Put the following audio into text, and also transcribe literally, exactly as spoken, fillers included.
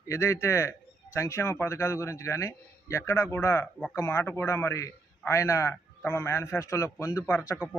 ఏదైతే సంక్షేమ పథకాల గురించి కానీ ఎక్కడా కూడా ఒక్క మాట కూడా మరి ఆయన తమ మేనిఫెస్టోలో పొందుపరచకపో.